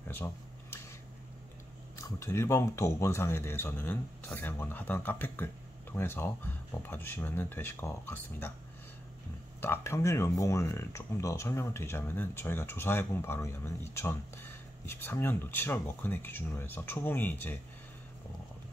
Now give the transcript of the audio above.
그래서 아무튼 1번부터 5번 상에 대해서는 자세한 건 하단 카페글 통해서 한번 봐주시면 되실 것 같습니다. 딱 평균 연봉을 조금 더 설명을 드리자면은 저희가 조사해본 바로 의하면 2023년도 7월 워크넷 기준으로 해서 초봉이 이제